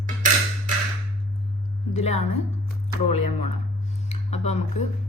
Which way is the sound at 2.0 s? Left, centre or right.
Left.